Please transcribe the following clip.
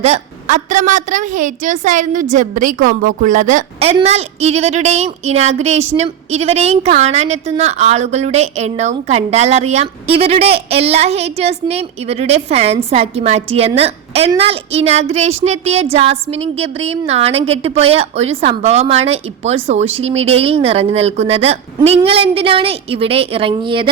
അത്രമാത്രം ഹേറ്റേഴ്സ് ആയിരുന്നു ജബ്രി കോംബോക്കുള്ളത്. എന്നാൽ ഇരുവരുടെയും ഇനാഗുരേഷനും ഇരുവരെയും കാണാനെത്തുന്ന ആളുകളുടെ എണ്ണവും കണ്ടാലറിയാം ഇവരുടെ എല്ലാ ഹേറ്റേഴ്സിനെയും ഇവരുടെ ഫാൻസ് ആക്കി മാറ്റിയെന്ന്. എന്നാൽ ഇനാഗുരേഷനെത്തിയ ജാസ്മിനും ഗബ്രിയും നാണം കെട്ടുപോയ ഒരു സംഭവമാണ് ഇപ്പോൾ സോഷ്യൽ മീഡിയയിൽ നിറഞ്ഞു നിൽക്കുന്നത്. നിങ്ങൾ എന്തിനാണ് ഇവിടെ ഇറങ്ങിയത്?